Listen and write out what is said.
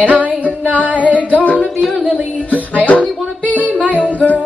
And I'm not gonna be your lily. I only wanna be my own girl.